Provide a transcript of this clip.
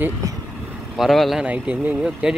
பரவாயில்ல, நைட்டு எங்கெங்கேயோ தேடி.